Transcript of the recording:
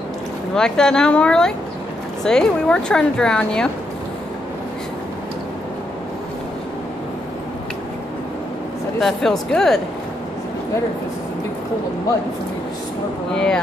You like that now, Marley? See, we weren't trying to drown you. That feels good. It's better if this is a big pool of mud for me to slurp around. Yeah.